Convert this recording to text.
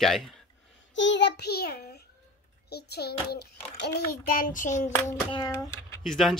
Guy? He's up here. He's changing, and he's done changing now. He's done.